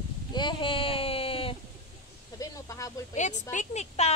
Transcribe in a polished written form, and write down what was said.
Yehe! Sabihin mo, pahabol pa yung iba. It's picnic time!